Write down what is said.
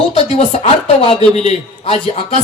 बहुत दिवस आर्त वागविले, आज आकाश.